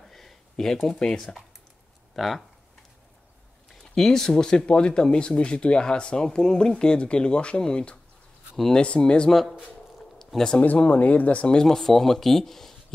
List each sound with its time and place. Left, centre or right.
0.0 s a sound: centre
0.9 s speech: centre
2.1 s speech: centre
3.8 s speech: centre
9.3 s speech: centre
10.1 s a sound: centre
10.6 s speech: left
11.5 s speech: centre